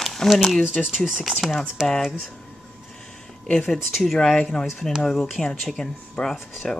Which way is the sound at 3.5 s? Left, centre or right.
Centre.